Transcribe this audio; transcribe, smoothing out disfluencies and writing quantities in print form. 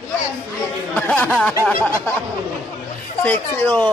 Sexy, oh.